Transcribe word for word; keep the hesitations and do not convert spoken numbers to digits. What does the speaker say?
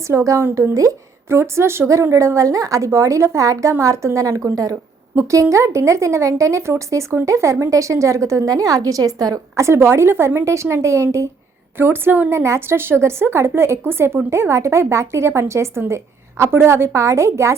స్లోగా ఉంటుంది, ఫ్రూట్స్లో షుగర్ ఉండడం వలన అది బాడీలో ఫ్యాట్గా మారుతుందని అనుకుంటారు. ముఖ్యంగా డిన్నర్ తిన్న వెంటనే ఫ్రూట్స్ తీసుకుంటే ఫెర్మెంటేషన్ జరుగుతుందని ఆర్గ్యూ చేస్తారు. అసలు బాడీలో ఫెర్మెంటేషన్ అంటే ఏంటి? ఫ్రూట్స్లో ఉన్న న్యాచురల్ షుగర్స్ కడుపులో ఎక్కువసేపు ఉంటే వాటిపై బ్యాక్టీరియా పనిచేస్తుంది. అప్పుడు అవి పాడై గ్యాస్.